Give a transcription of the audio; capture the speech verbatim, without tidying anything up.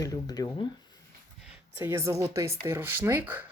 Люблю. Це є золотистий рушник.